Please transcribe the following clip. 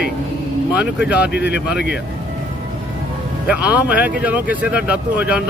منکھ جاتی دے لئی مر گیا۔ تے عام ہے کہ جدوں کسے دا ڈیتھ ہو جاندا۔